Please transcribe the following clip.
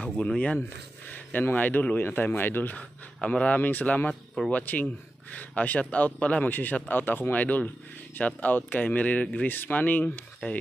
Hagonoy yan. Yan mga idol, uwi na tayo mga idol. Maraming salamat for watching. Shout out pala, magsi-shout out ako mga idol. Shout out kay Mary Grace Manning, kay